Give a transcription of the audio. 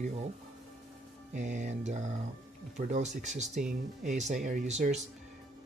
And for those existing ASIAIR users,